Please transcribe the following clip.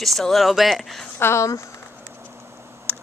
Just a little bit.